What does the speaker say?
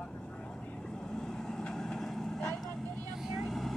Got him on video, Gary?